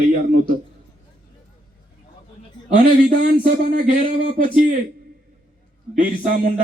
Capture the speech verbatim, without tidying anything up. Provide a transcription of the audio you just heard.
તૈયાર નહોતો. અને વિધાનસભાના ઘેરાવા પછી બિરસા મુંડા.